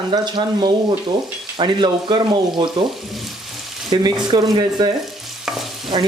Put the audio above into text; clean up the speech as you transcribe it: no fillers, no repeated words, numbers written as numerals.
कांदा छान मऊ होतो आणि लवकर मऊ होतो. हे मिक्स करून घ्यायचं आहे. आणि